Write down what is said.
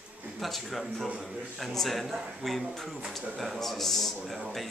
Particular problem, and then we improved this.